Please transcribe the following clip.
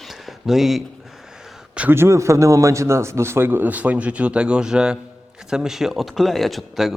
No i przychodzimy w pewnym momencie w swoim życiu do tego, że chcemy się odklejać od tego.